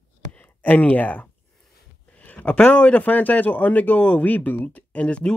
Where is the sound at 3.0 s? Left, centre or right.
Left.